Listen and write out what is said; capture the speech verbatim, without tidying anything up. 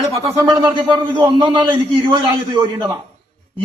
പത്രസമ്മേളനം നടത്തിയപ്പോൾ പറഞ്ഞത് ഇത് ഒന്നൊന്നല്ല, എനിക്ക് ഇരുപത് രാജ്യത്ത് ജോലി ഉണ്ടെന്നാ.